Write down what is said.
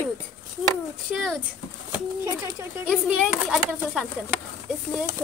Shoot, इसलिए कि अरे चलो शांत शांत, इसलिए।